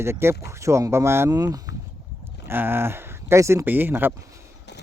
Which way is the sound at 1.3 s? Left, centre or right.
Right.